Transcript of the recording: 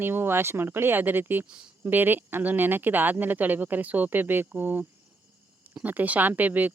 ನೀವು ವಾಶ್ ಮಾಡ್ಕೊಳ್ಳಿ. ಯಾವುದೇ ರೀತಿ ಬೇರೆ ಅದು ನೆನೆಹಾಕಿದ ಆದಮೇಲೆ ತೊಳಿಬೇಕಾದ್ರೆ ಸೋಪೇ ಬೇಕು ಮತ್ತು ಶಾಂಪೇ ಬೇಕು.